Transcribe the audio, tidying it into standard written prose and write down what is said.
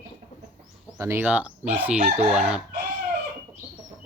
ตอนนี้ก็มี 4 ตัวนะครับ